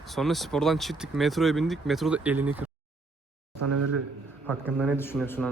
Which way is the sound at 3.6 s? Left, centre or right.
Right.